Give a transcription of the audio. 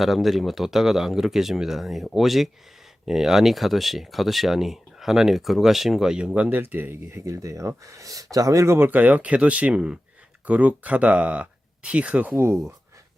사람들이 뭐 뒀다가도 안 그렇게 해줍니다. 오직 אני קדוש, קדוש אני, 하나님의 거룩하심과 연관될 때 이게 해결돼요. 자, 한번 읽어볼까요? קדושים, 거룩하다, תהיו.